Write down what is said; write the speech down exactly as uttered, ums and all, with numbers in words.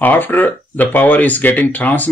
After the power is getting transmitted.